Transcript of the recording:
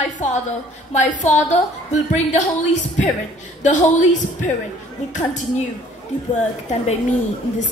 My Father will bring the Holy Spirit. The Holy Spirit will continue the work done by me in this.